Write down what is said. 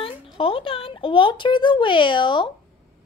Hold on. Walter the Whale.